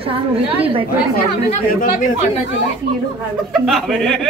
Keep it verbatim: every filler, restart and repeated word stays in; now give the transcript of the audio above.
परेशान हो गई थी बैठे बैठे कि ये लोग हार्वेस्टिंग।